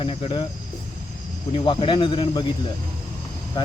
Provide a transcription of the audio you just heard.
कारखान्याकडं कुणी वाकड्या नजरेनं बघितलं.